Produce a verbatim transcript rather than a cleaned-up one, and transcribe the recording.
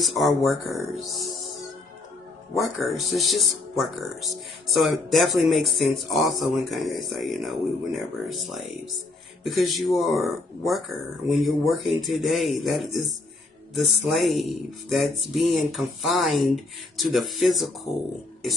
Are workers. Workers. It's just workers. So it definitely makes sense also when Kanye say, you know, we were never slaves. Because you are a worker. When you're working today, that is the slave that's being confined to the physical. It's